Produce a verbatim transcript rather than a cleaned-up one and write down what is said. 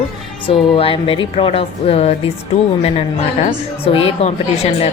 So I'm very proud of this two women అనమాట. So ఏ competition.